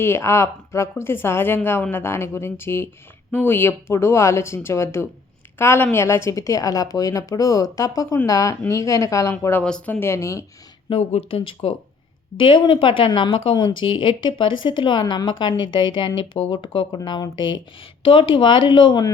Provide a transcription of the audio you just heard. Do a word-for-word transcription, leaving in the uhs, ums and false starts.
ఆ ప్రకృతి సహజంగా ఉన్న దాని గురించి నువ్వు ఎప్పుడూ ఆలోచించవద్దు. కాలం ఎలా చెబితే అలా పోయినప్పుడు తప్పకుండా నీకైన కాలం కూడా వస్తుంది అని నువ్వు గుర్తుంచుకో. దేవుని పట్ల నమ్మకం ఉంచి ఎట్టి పరిస్థితుల్లో ఆ నమ్మకాన్ని, ధైర్యాన్ని పోగొట్టుకోకుండా ఉంటే తోటి వారిలో ఉన్న.